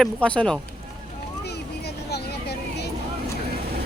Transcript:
Bukas ano? Hindi, binano lang niya, pero hindi.